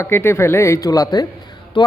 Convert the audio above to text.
কেটে ফেলে এই চুলাতে। তো।